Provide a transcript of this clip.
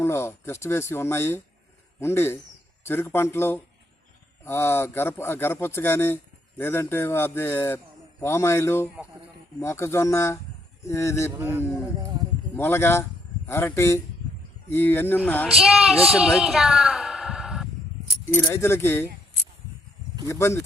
లో తిష్ట వేసి ఉన్నాయి. ఉండి చెరుకు పంటలు, గరపొచ్చ కానీ, లేదంటే అది పామాయిలు, మొక్కజొన్న, ఇది మొలగ, అరటి, ఇవన్నీ ఉన్న వేసిన రైతులు, ఈ రైతులకి ఇబ్బంది.